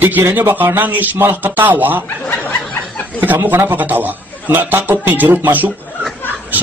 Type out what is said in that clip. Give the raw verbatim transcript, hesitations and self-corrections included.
Dikiranya bakal nangis, malah ketawa. Kamu kenapa ketawa? Nggak takut nih jeruk masuk?